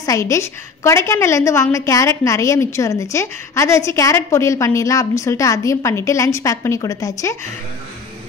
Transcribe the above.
Side dish கொடைக்கானல்லேருந்து வாங்கின carrot நிறைய மிச்சம் இருந்துச்சு. அதை வச்சு கேரட் பொரியல் பண்ணிடலாம் அப்படின்னு சொல்லிட்டு அதையும் பண்ணிவிட்டு லஞ்ச் பேக் பண்ணி கொடுத்தாச்சு.